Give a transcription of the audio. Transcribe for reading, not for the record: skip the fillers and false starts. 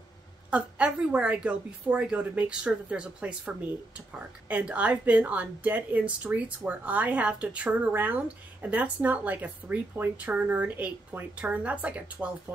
of everywhere I go before I go to make sure that there's a place for me to park. And I've been on dead-end streets where I have to turn around, and that's not like a 3-point turn or an 8-point turn. That's like a 12-point.